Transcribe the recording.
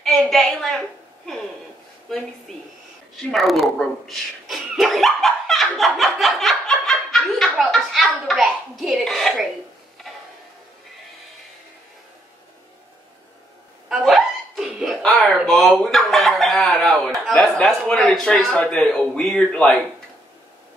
And Dalen, let me see. She my little roach. You the roach, I'm the rat. Get it straight. Okay. What? All right, bro. We gonna let her have that one. That's one of the traits right there. A weird, like,